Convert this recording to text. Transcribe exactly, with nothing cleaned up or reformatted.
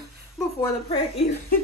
Before the prank even.